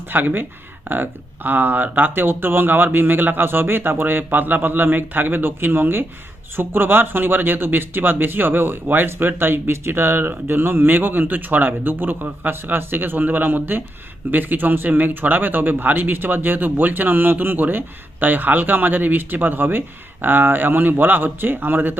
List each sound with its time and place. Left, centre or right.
0.1 s speech: right